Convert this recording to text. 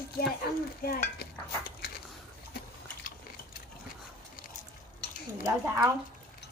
Trời, ông mặt trời. Rồi sao?